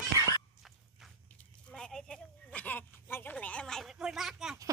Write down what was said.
Mày ấy thế về, đang trong lẻ mày bôi bác à.